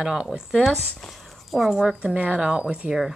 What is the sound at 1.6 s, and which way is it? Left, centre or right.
Speech, centre.